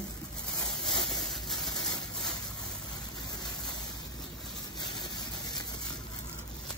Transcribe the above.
(no speech)